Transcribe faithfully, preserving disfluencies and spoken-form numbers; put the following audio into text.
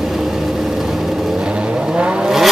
(no speech)